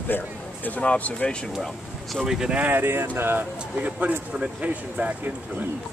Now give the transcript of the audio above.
There is an observation well. So we can add in, we can put instrumentation back into it.